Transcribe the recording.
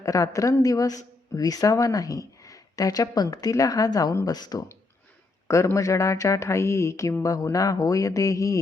रात्रंदिवस विसावा नाही, त्याच्या पंक्तीला हा जाऊन बसतो. कर्मजडाच्या ठाई किंबहुना होय देही.